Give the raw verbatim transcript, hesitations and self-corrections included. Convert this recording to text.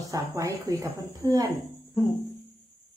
ศัพท์ไว้คุยกับเพื่อนๆ